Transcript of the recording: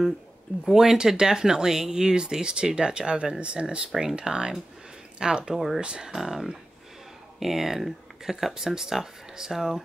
Going to definitely use these two Dutch ovens in the springtime outdoors and cook up some stuff. So.